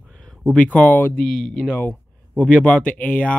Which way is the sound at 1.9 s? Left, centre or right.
Left.